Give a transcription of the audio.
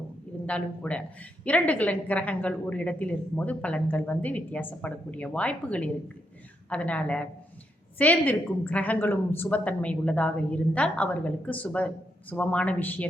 இருந்தாலும் கூட இரண்டு கிரகங்கள் ஒரு இடத்தில் இருக்கும்போது பலன்கள் வந்து வித்தியாசப்படக்கூடிய வாய்ப்புகள் இருக்குது. அதனால் சேர்ந்திருக்கும் கிரகங்களும் சுபத்தன்மை உள்ளதாக இருந்தால் அவர்களுக்கு சுபமான விஷயம்.